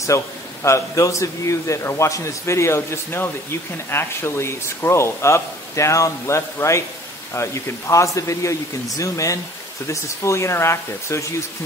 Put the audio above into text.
So those of you that are watching this video, just know that you can actually scroll up, down, left, right. You can pause the video, you can zoom in. So this is fully interactive. So as you can